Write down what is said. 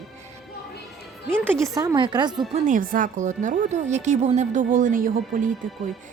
Він тоді саме якраз зупинив заколот народу, який був невдоволений його політикою.